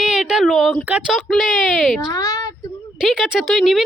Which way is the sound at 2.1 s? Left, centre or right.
Left.